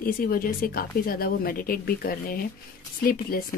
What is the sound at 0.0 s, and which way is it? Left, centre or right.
Speech, left.